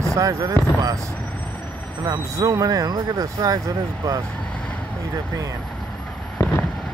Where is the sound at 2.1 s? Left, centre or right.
Right.